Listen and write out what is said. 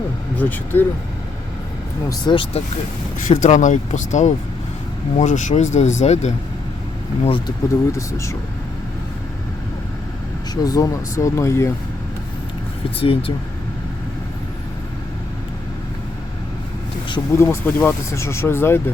Ну, вже 4. Ну все ж таки фільтра навіть поставив. Може, щось десь зайде. Можете подивитися, що зона все одно є коефіцієнтів. Так що будемо сподіватися, що щось зайде.